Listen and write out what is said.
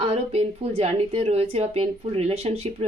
আরও পেনফুল জার্নিতে রয়েছে বা পেনফুল রিলেশনশিপ।